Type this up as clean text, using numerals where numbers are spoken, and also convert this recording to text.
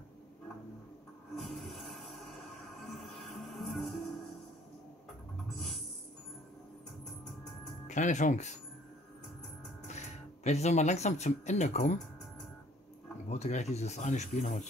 Keine Chance. Werde jetzt nochmal langsam zum Ende kommen. Ich wollte gleich dieses eine Spiel nochmal.